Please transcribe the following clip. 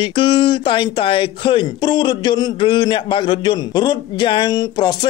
គឺតែងតែឃើញព្រូរថយន្តឬអ្នកបើករថយន្តរត់យ៉ាងប្រស្រី។